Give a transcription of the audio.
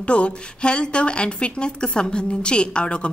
health and ఫిట్నెస్కి సంబంధించి ఆవిడ ఒక